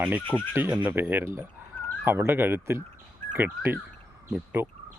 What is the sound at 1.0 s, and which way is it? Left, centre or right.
Speech, right.